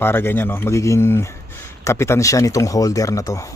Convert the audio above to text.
Para ganyan, no? Magiging kapitan siya nitong holder na to.